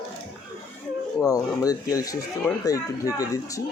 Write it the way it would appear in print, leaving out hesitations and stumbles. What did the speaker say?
Wow, আমাদের তেল শেষতে পারে, তাই একটু ঢেকে দিচ্ছি।